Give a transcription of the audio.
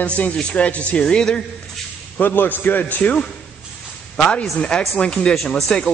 Stings or scratches here either. Hood looks good too. Body's in excellent condition. Let's take a